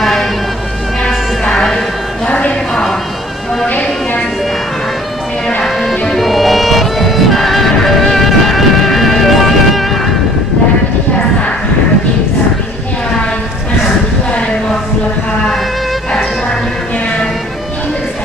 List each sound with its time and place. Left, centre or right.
0.0 s music: centre
1.0 s music: left
2.7 s a sound: centre
5.8 s music: centre